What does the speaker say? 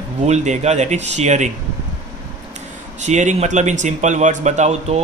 वूल देगा, that is shearing. Shearing मतलब in simple words बताऊँ तो